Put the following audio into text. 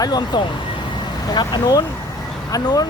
รวมส่ง นะครับอันนู้น